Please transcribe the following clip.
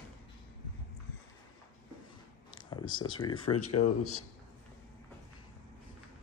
Obviously, that's where your fridge goes.